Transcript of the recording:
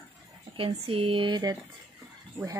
I can see that we have.